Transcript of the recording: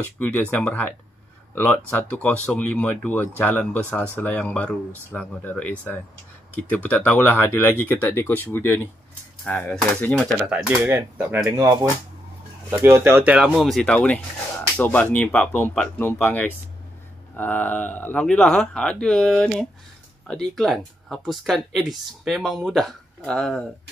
Builder Sdn Berhad. Lot 1052 Jalan Besar Selayang Baru, Selangor Darul Ehsan. Kita pun tak tahulah ada lagi ke tak ada Coach Builder ni. Ha, rasa-rasanya macam dah tak ada kan. Tak pernah dengar pun. Tapi hotel-hotel lama mesti tahu ni. Ha, so bas ni 44 penumpang guys. Alhamdulillah ha, ada ni. Ada iklan. Hapuskan Aedes memang mudah.